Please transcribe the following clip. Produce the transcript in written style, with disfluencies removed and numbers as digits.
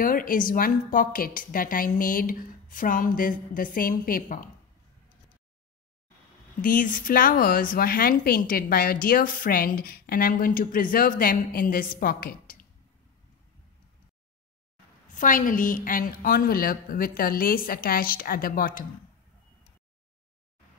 Here is one pocket that I made from the same paper. These flowers were hand painted by a dear friend and I'm going to preserve them in this pocket. Finally, an envelope with a lace attached at the bottom.